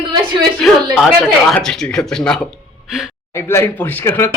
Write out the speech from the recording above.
বেশি বেশি বললে, ঠিক আছে? আচ্ছা আচ্ছা ঠিক আছে, নাও। পাইপলাইন পরিষ্কার করা।